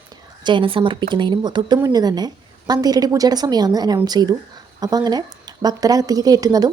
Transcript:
ചേന സമർപ്പിക്കുന്നതിന് തൊട്ട് മുന്നേ തന്നെ പന്തീരടി പൂജയുടെ സമയമാണെന്ന് അനൗൺസ് ചെയ്തു. അപ്പോൾ അങ്ങനെ ഭക്തരകത്തേക്ക് കയറ്റുന്നതും.